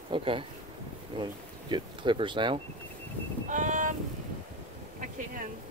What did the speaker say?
Okay. You want to get clippers now? I can.